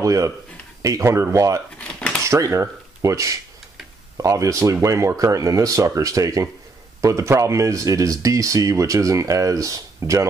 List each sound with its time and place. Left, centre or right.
0.0 s speech: right
1.8 s dishes: centre
2.2 s speech: right